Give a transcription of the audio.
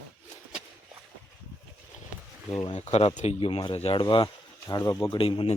જો અહીંયા ખરાબ થઈ ગયું મારે ઝાડવા, ઝાડવા બગડી મને.